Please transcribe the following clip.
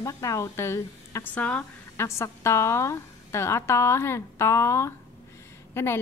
Bắt đầu từ អក្សរត តអត ha, to. Cái này.